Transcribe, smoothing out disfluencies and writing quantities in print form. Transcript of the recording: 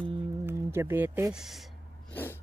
Diabetes.